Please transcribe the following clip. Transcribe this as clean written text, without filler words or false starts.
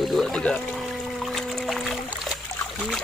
2, 3.